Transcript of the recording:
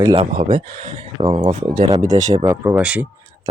লাভ হবে। এবং যারা বিদেশে বা প্রবাসী।